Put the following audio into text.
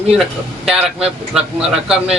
मी त्या रक्कमने.